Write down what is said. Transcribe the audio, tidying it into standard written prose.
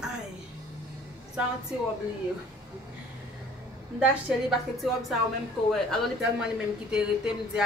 Ay, sa yon ti wòb li ye. M t achte li paske ti wòb sa yo menm ko wè. Alò li tèlman li menm ki te rete, m di.